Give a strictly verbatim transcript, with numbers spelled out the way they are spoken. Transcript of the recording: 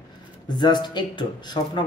Just একটু স্বপ্ন।